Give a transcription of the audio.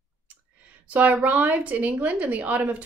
So I arrived in England in the autumn of